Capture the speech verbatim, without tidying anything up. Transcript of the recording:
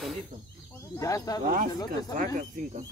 Ya está los elotes también.